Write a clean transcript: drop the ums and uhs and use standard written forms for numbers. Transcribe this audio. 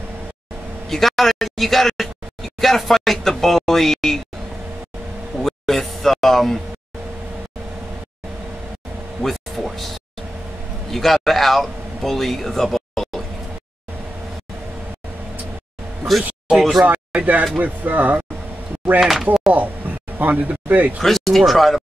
You gotta fight the bully with force. You gotta out bully the bully. Christie tried that with Rand Paul on the debates. Christie tried to